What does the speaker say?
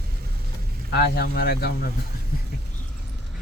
આ છે અમારા ગામના.